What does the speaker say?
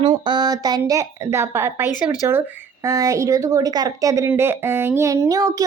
തന്റെ പൈസ പിടിച്ചോളൂ. 20 കോടി കറക്റ്റ് അതിലുണ്ട്. ഇനി എണ്ണി നോക്കി.